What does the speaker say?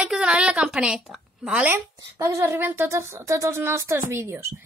Like i donar la campaneta, vale? Perquè us arriben tots els nostres vídeos.